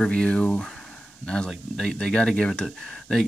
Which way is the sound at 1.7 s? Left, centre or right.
Centre.